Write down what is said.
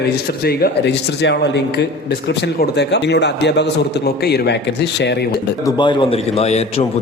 Register ചെയ്യുക. Register ചെയ്യാനുള്ള link ഡിസ്ക്രിപ്ഷനിൽ കൊടുത്തേക്കാം. നിങ്ങളുടെ അധ്യാപക സുഹൃത്തുക്കളൊക്കെ ഈ ഒരു വാക്കൻസി ഷെയർ ചെയ്യുന്നുണ്ട്. ദുബായിൽ വന്നിരിക്കുന്ന ഏറ്റവും